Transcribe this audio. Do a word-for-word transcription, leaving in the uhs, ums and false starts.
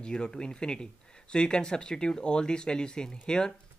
zero to infinity. So you can substitute all these values in here.